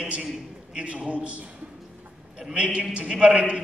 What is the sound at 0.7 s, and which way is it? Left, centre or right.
Speech, right.